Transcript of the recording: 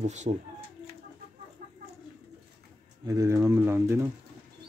بفصلها. ادي اليمام اللي عندنا.